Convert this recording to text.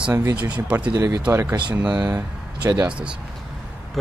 Să învingem și în partidele viitoare ca și în cea de astăzi.